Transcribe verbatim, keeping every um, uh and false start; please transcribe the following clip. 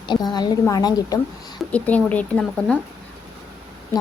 നല്ലൊരു മണം കിട്ടും. ഇത്രയും കൂടി ഇട്ട് നമുക്കൊന്ന്.